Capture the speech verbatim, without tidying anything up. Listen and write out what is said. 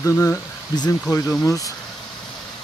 Adını bizim koyduğumuz.